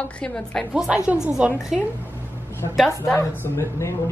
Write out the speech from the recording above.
Cremen uns ein. Wo ist eigentlich unsere Sonnencreme? Das da? Zum Mitnehmen.